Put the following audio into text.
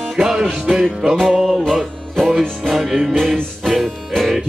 Каждый, кто молод, пой с нами вместе.